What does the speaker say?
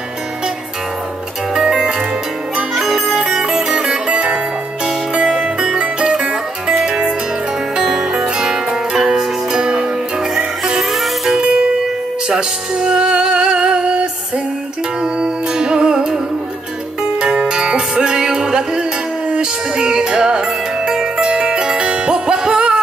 Já estou sentindo o frio da despedida. Pouco a pouco.